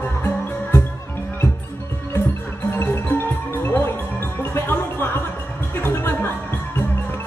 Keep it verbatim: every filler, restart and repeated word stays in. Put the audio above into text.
โอ้ยมึงไปเอาลูกหมามาที่กูทำไมวะ